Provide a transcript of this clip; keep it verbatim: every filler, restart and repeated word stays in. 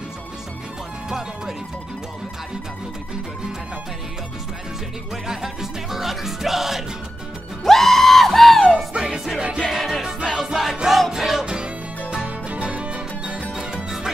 Is only sung in one. I've already told you all that I do not believe in good, and how any of this matters anyway, I have just never understood. Woohoo! Spring is here again and it smells like roadkill.